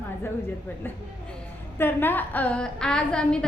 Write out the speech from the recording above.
माझा उजेड पडला. तर ना आज आम्ही.